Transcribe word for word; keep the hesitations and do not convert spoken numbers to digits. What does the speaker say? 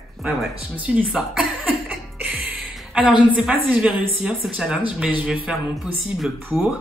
Ouais, ouais, je me suis dit ça. Alors, je ne sais pas si je vais réussir ce challenge, mais je vais faire mon possible pour.